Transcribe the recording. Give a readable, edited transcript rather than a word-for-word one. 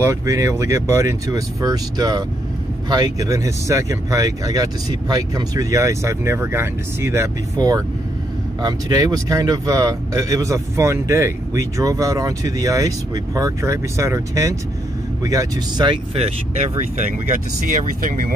Loved being able to get Bud into his first pike and then his second pike. I got to see pike come through the ice. I've never gotten to see that before. Today was kind of, it was a fun day. We drove out onto the ice. We parked right beside our tent. We got to sight fish everything. We got to see everything we